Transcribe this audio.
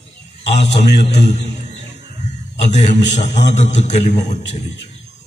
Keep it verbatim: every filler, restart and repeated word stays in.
ആ സമയത്ത് അദ്ദേഹം ഷഹാദത്ത് കലിമ ഉച്ചരിച്ചു.